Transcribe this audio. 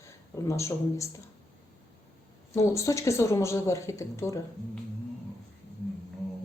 нашого міста? Ну, з точки зору, можливо, архітектури. Ну,